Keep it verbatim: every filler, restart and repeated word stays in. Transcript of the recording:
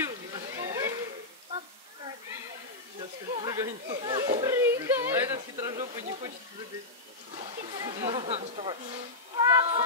Сейчас как прыгай. А этот хитрожопый не хочет прыгать.